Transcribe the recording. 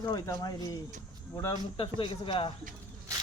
হইতাম হাই রে, গোটার মুখটা শুকাই গেছে গা।